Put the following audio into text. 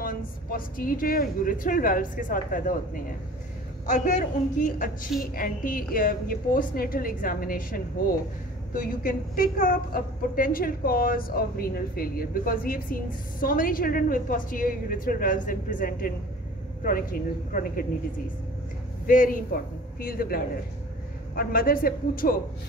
Posterior urethral valves के साथ पैदा होते हैं, अगर उनकी अच्छी एंटी ये post natal examination हो तो you can pick up a potential cause of renal failure, because we have seen so many children with posterior urethral valves and present in chronic kidney disease. Very important, feel the bladder. और mother से पूछो।